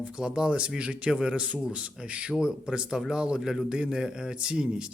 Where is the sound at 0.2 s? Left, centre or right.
Right.